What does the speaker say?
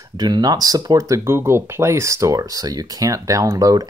Do not support the Google Play Store, so you can't download